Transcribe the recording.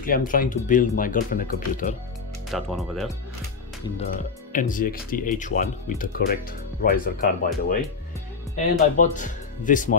I'm trying to build my girlfriend a computer, that one over there, in the NZXT H1 with the correct riser card, by the way. And I bought this.